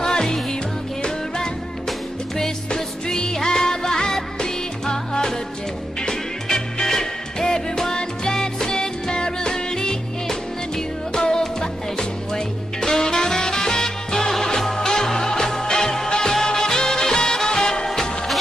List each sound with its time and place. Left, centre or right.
0.0 s music: left
1.9 s music: centre